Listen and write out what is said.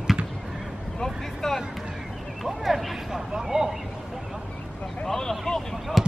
טוב, קריסטל.